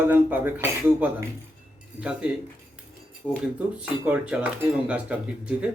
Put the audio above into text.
উপাদান পাবে, খাদ্য উপাদান, যাতে ও কিন্তু শিকড় চালাতে এবং গাছটা বৃদ্ধিতে।